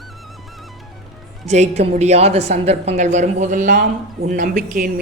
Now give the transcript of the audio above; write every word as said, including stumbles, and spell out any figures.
ஜெயிக்க முடியாத சந்தர்ப்பங்கள் வரும்போதெல்லாம் உன் நம்பிக்கையின்.